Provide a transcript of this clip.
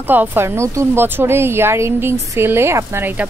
Offer, নতুন বছরে year ending সেলে আপনারা এটা।